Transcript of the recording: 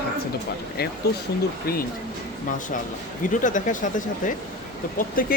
থাকছে দোপাট্টা, এত সুন্দর প্রিন্ট, মাশাআল্লাহ। ভিডিওটা দেখার সাথে সাথে তো প্রত্যেকে।